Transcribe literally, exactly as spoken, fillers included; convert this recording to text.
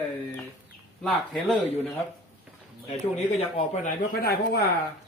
ลากเทรลเลอร์อยู่นะครับ แต่ช่วงนี้ก็ยังออกไปไหนไม่ค่อยได้เพราะว่า